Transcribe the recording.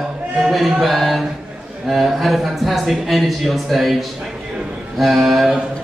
The winning band had a fantastic energy on stage.